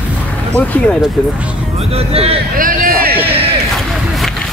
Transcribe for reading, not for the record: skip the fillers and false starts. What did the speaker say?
골킥이나 이럴 때는. 앞에.